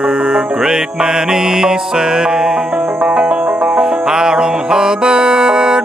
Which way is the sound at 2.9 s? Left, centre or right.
Right.